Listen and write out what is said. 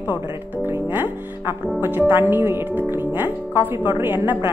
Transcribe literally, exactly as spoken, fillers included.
Powder எடுத்துக்கிறீங்க. அப்புறம் கொஞ்சம் தண்ணியும் எடுத்துக்கிறீங்க. காஃபி பவுடர் என்ன பிராண்ட்?